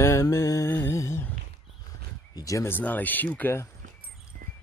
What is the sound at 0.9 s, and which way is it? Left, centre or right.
Humming, left.